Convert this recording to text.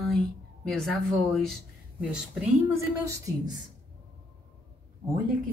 Meus avós, meus primos e meus tios. Olha que